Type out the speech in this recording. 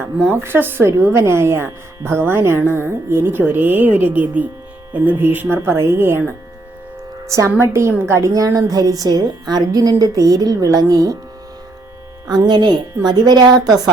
മോക്ഷസ്വരൂപനായ ഭഗവാനാണ് എനിക്കൊരേ ഒരു ഗതി എന്ന് ഭീഷ്മർ പറയുകയാണ്. ചമ്മട്ടിയും കടിഞ്ഞാണും ധരിച്ച് അർജുനന്റെ തേരിൽ വിളങ്ങി അങ്ങനെ മതിവരാത്ത.